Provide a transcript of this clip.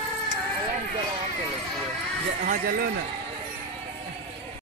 हाँ, चलो ना।